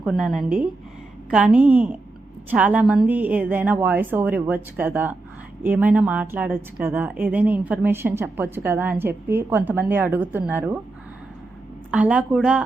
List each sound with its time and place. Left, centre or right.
0.0 s a woman's voice: centre
11.9 s a woman's voice: centre